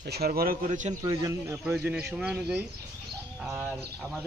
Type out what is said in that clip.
সরবরাহ করেছেন প্রয়োজনীয় সময় অনুযায়ী। আর আমাদের।